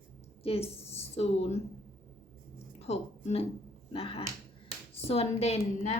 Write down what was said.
7061 นะคะ ส่วนเด่นนะ